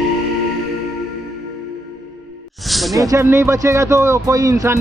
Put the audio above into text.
Nature नहीं बचेगा तो कोई इंसान।